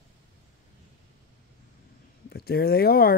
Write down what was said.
But there they are.